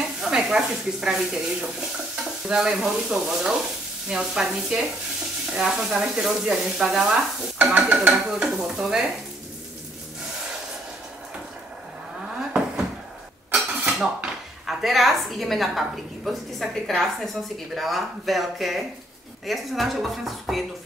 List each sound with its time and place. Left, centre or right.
0.2 s sizzle: centre
7.7 s sizzle: centre
13.6 s a sound: centre
14.7 s a woman's voice: centre